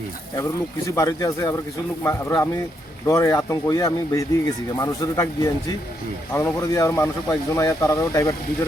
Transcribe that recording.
এবার লোক কিছু বাড়িতে আছে, আবার কিছু লোক আবার আমি ডরে আতঙ্ক হয়ে আমি বেশি দিয়ে গেছি, মানুষের ডাক দিয়ে আনছি। আনানোর পরে দিয়ে আবার মানুষের কয়েকজন আয়া তারাও ড্রাইভার দুইটা।